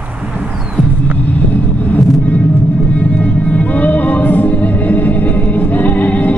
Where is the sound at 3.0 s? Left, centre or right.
Left.